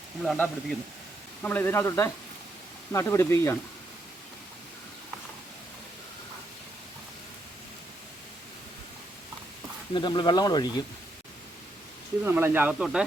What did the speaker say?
നമ്മൾ കണ്ടാ പിടിപ്പിക്കുന്നു. നമ്മൾ ഇതിനകത്തോട്ട് നട്ടുപിടിപ്പിക്കുകയാണ്. എന്നിട്ട് നമ്മൾ വെള്ളം കൂടെ ഒഴിക്കും. ഇത് നമ്മളതിന്റെ അകത്തോട്ട്.